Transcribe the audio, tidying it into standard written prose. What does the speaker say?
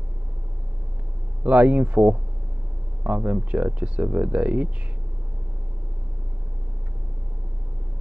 La info avem ceea ce se vede aici.